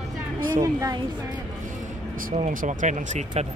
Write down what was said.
Ayan yan, guys. Gusto mong sumakay ng sikad.